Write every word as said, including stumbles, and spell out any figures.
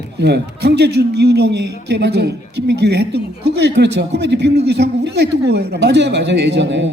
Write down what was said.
네. 강재준, 이은영이 걔네들 맞아요. 김민규 했던 거 그게 그렇죠. 코미디 빅리그에서 한 거 우리가 했던 거예요. 맞아요, 맞아요. 예전에.